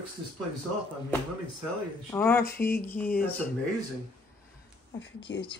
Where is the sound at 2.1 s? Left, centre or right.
Centre.